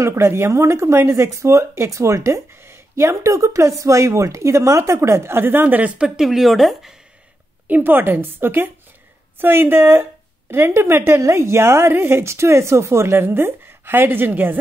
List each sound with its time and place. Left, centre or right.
0.0 s speech: right; by 7.0 s centre
7.6 s a woman's voice: right